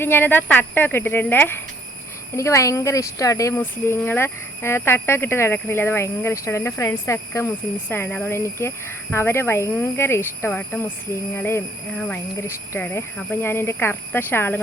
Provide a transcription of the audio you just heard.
ഞാനിതാ തട്ടമൊക്കെ ഇട്ടിട്ടുണ്ട്. എനിക്ക് ഭയങ്കര ഇഷ്ടമായിട്ട് ഈ മുസ്ലിങ്ങൾ തട്ടമൊക്കെ ഇട്ട് കിടക്കണില്ല, അത് ഭയങ്കര ഇഷ്ടമാണ്. എന്റെ ഫ്രണ്ട്സൊക്കെ മുസ്ലിംസാണ്, അതുകൊണ്ട് എനിക്ക് അവരെ ഭയങ്കര ഇഷ്ടമായിട്ട്, മുസ്ലിങ്ങളെയും ഭയങ്കര ഇഷ്ടമാണ്. അപ്പോൾ ഞാൻ എന്റെ കറുത്ത ഷാളും.